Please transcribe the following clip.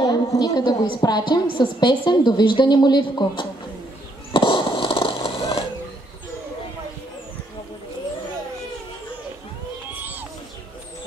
Нека да го изпратим с песен "Довиждане, Моливко".